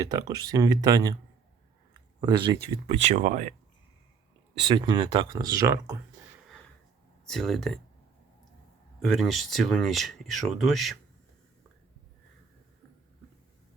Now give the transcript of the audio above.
Також всім вітання. Лежить, відпочиває. Сьогодні не так у нас жарко. Цілий день. Верніше, цілу ніч ішов дощ.